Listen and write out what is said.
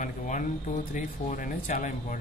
మనకి 1 2 3 4 అనేది చాలా ఇంపార్టెంట్.